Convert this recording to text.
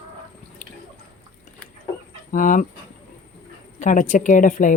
ആ കടച്ചക്കയുടെ ഫ്ലേവർ.